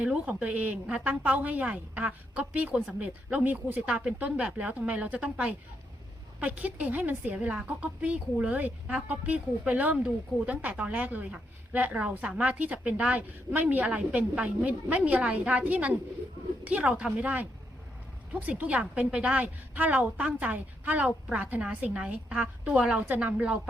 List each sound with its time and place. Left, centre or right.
0.0 s a woman's voice: centre